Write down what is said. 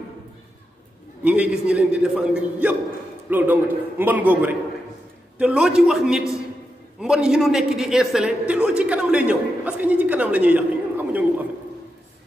Ñi ngay gis ñi leen di défendre yépp, loolu dong tax mbon googu rek. Te loo ci wax nit, mbon yi nu nekk di installé, te loolu ci kanam lay ñëw, parce que ñi ci kanam la ñuy yàq, ñun amuñu ñu affaire.